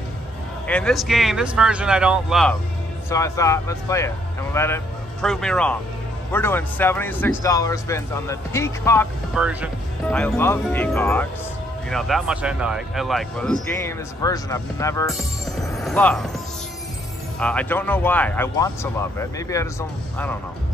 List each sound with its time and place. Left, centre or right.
0.7 s speech: centre
9.3 s speech: centre
17.4 s speech: centre